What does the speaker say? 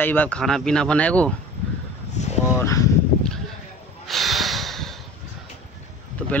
कई बार खाना पीना बनेगो। और तो पहले।